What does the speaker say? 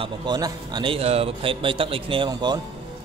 បងប្អូនណាអានេះប្រភេទ3ទឹកដូចគ្នាបងប្អូន។